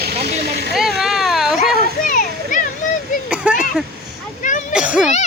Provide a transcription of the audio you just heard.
ஏ வா.